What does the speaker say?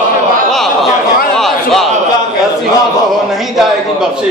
हसीनों को हो नहीं जाएगी बख्शिश।